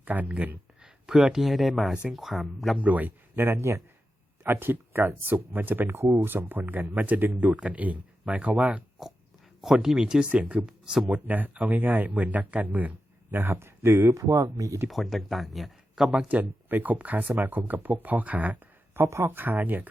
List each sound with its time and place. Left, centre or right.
0.0 s speech: right
0.8 s speech: centre
2.8 s speech: right
4.4 s speech: right
9.0 s dog: centre
9.6 s speech: centre
10.7 s speech: centre
11.1 s speech: right
14.2 s speech: right
14.8 s speech: centre
16.3 s speech: right
19.0 s speech: right
19.3 s speech: right